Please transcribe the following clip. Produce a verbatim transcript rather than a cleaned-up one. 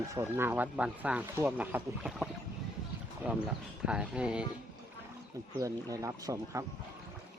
ส่วนหน้าวัดบ้านสร้างท่วมนะครับ ท่วมแล้วถ่ายให้ เพื่อนๆได้รับชมครับ